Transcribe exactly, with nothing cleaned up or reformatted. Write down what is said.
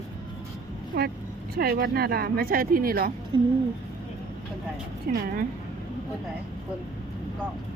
วัดชัยวัฒนารามไม่ใช่ที่นี่เหรอ ที่นี่ คนไหน ที่ไหนนะ คนไหน คนถือกล้อง